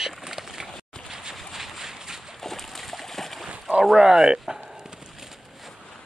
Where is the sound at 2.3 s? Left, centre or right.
Centre.